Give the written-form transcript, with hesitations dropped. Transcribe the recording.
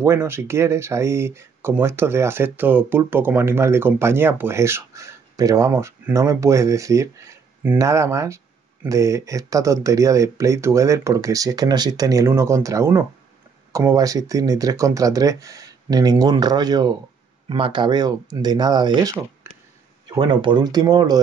Bueno, si quieres, ahí como esto de acepto pulpo como animal de compañía, pues eso. Pero vamos, no me puedes decir nada más de esta tontería de Play Together, porque si es que no existe ni el 1 contra 1, ¿cómo va a existir ni 3 contra 3, ni ningún rollo macabeo de nada de eso? Y bueno, por último, lo